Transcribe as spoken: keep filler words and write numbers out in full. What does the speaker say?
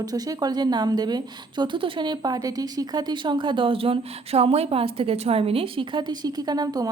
সেই কলেজের নাম দেবে। চতুর্থ শ্রেণীর পাঠ এটি, শিক্ষার্থীর সংখ্যা দশজন, সময় পাঁচ থেকে ছয় মিনিট, শিক্ষার্থী শিক্ষিকা নাম তোমার।